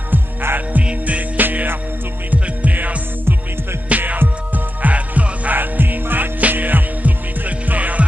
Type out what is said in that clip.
I need that yeah, to me to down, to me to down. I need that yeah, to me to down.